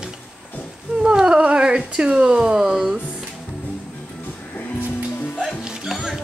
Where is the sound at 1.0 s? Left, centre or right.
Centre.